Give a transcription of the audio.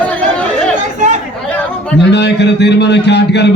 ನಿರ್ಣಾಯಕರ ತೀರ್ಮಾನಕ್ಕೆ ಆಟಗಾರ.